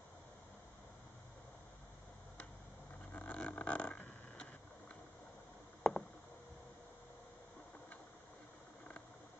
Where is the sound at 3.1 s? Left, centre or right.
Centre.